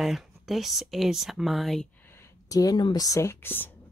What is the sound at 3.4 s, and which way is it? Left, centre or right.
Speech, left.